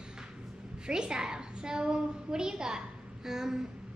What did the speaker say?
Freestyle. So what do you got?